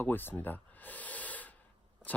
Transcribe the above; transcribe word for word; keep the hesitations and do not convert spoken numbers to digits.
하고 있습니다. 자,